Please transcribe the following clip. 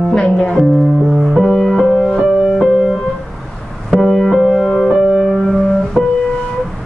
明嘅。